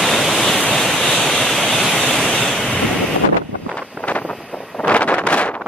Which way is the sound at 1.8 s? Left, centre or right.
Centre.